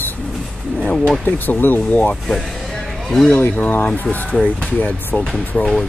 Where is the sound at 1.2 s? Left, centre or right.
Left.